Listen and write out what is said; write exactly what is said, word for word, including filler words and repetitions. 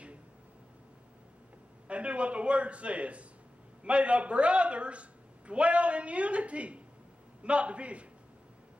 And do what the Word says. May the brothers dwell in unity, not division.